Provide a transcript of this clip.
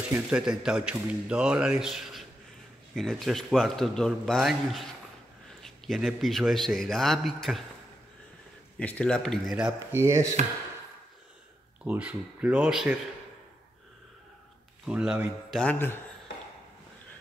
178.000 dólares. Tiene 3 cuartos, 2 baños. Tiene piso de cerámica. Esta es la primera pieza, con su closet, con la ventana.